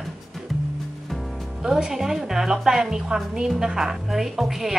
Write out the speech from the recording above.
เออใช้ได้อยู่นะ แล้วแปรงมีความนิ่มนะคะ เฮ้ยโอเค